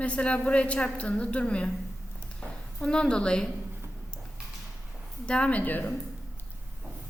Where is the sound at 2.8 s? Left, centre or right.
Centre.